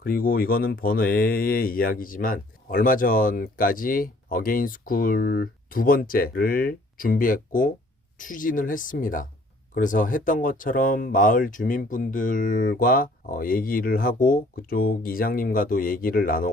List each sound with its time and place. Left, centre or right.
0.0 s speech: left